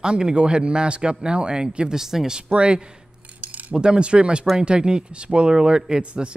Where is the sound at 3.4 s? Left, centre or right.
Right.